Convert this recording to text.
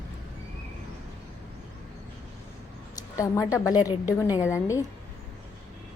టమాటా భలే రెడ్గా ఉన్నాయి కదండి.